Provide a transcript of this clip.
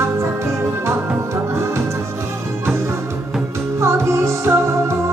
어디서.